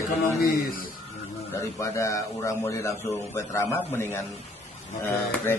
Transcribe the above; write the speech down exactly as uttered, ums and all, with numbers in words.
Ekonomis. Daripada orang mau langsung Petramax, mendingan eh,